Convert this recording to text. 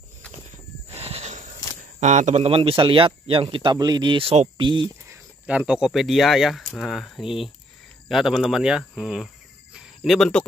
Nah, teman-teman bisa lihat yang kita beli di Shopee dan Tokopedia ya. Nah, ini ya teman-teman ya. Ini bentuk.